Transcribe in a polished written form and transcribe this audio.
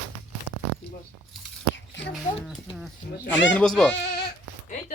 আমি এখানে বসবো।